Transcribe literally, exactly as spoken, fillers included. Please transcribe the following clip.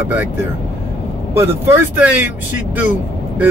Back there. But the first thing she do